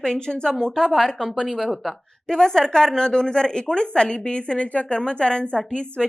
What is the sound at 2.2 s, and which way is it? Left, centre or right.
A woman's voice, centre.